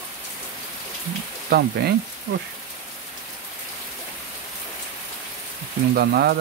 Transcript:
Também? Oxe. Aqui não dá nada.